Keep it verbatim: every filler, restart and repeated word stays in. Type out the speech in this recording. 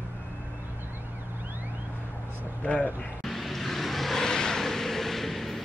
Just like that.